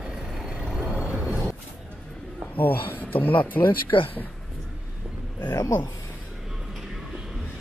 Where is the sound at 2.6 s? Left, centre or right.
Left.